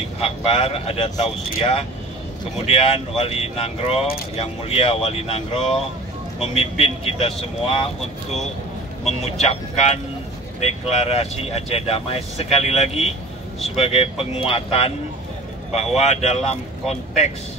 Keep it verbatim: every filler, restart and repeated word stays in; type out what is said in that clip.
Akbar, ada tausiah, kemudian Wali Nanggroe, Yang Mulia Wali Nanggroe memimpin kita semua untuk mengucapkan deklarasi Aceh Damai sekali lagi sebagai penguatan bahwa dalam konteks.